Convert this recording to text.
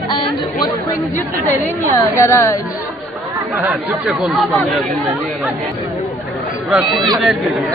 And what brings you to Derinya Garage? Türkçe konuşmam lazım benim herhalde. Burası güzel bir yer.